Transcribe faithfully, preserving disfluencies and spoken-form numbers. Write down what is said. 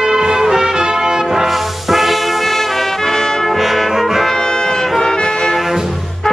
(no speech)